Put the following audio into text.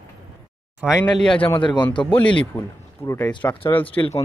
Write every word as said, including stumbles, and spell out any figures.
Finally আজ আমাদের গন্তব্য লিলিফুল। পুরোটাই স্ট্রাকচারাল স্টিল।